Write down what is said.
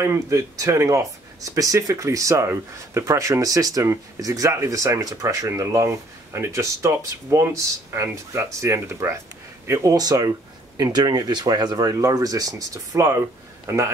The turning off specifically so the pressure in the system is exactly the same as the pressure in the lung, and it just stops once and that's the end of the breath. It also, in doing it this way, has a very low resistance to flow, and that